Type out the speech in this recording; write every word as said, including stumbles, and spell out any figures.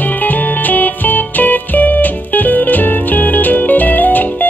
(no speech)